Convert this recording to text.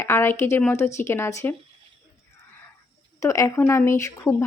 2.5 কেজির মতো চিকেন আছে। তো এখন আমি খুব